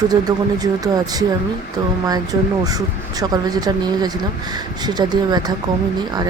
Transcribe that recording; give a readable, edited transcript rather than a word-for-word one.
ওষুধের দোকানে যেহেতু আছি আমি, তো মায়ের জন্য ওষুধ সকালবেলা যেটা নিয়ে গেছিলাম সেটা দিয়ে ব্যথা কমেনি। আর